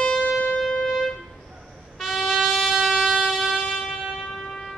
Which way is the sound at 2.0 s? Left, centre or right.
Centre.